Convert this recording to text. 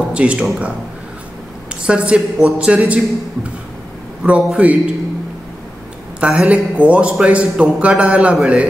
25 ଟଙ୍କା। ସାର୍, ସେ ପଚାରିଛି ପ୍ରଫିଟ୍, ତାହେଲେ କଷ୍ଟ ପ୍ରାଇସ୍ ଟଙ୍କାଟା ହେଲା ବେଳେ।